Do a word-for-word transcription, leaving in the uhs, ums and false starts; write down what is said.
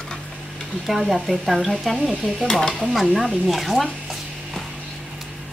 Mình cho vào từ từ thôi, tránh nhiều khi cái bột của mình nó bị nhão á.